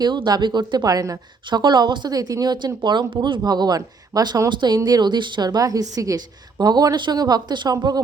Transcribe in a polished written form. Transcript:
কেউ দাবি করতে পারে না। সকল অবস্থাতেই তিনি হচ্ছেন পরম পুরুষ ভগবান বা সমস্ত ইন্দ্রিয়ের অধীশ্বর বা হৃষীকেশ। ভগবানের সঙ্গে ভক্তের সম্পর্ক।